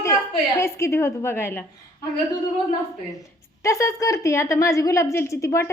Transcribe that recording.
Face किती होत बघायला. अगं, दूध रोज नसतंय. तसंच करते आता. माझी गुलाबजलची ती बॉटल.